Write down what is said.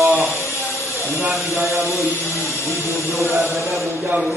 Imāni kāyā ဝိသု ပြုတ် သဗ္ဗကို ကြ